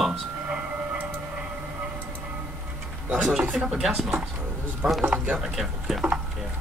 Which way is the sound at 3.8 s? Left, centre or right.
Centre.